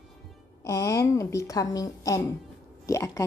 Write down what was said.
And becoming N. Dia akan